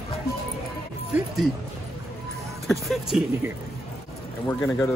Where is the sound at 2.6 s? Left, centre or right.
Centre.